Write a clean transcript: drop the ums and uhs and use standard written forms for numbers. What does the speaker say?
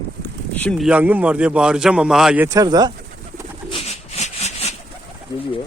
Şimdi yangın var diye bağıracağım ama ha yeter de. Geliyor.